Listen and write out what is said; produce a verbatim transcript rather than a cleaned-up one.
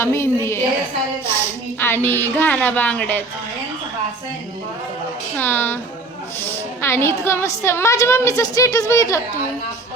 मेहंदी आहे आणि घाणा बांगड्यात. हा, आणि इतकं मस्त. माझ्या मम्मीचं स्टेटस बघितलं का तुम्ही?